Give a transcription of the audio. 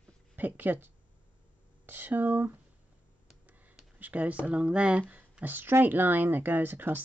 Pick your tool, which goes along there, a straight line that goes across.